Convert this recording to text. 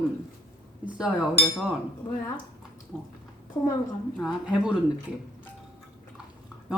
있어요. 그래서 뭐야? 어. 포만감. 아, 배부른 느낌.